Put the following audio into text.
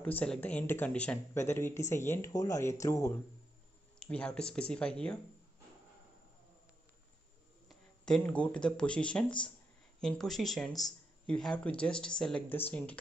To select the end condition, whether it is a end hole or a through hole. We have to specify here. Then go to the positions. In positions, you have to just select this.